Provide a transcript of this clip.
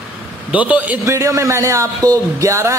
दोस्तों इस वीडियो में मैंने आपको 11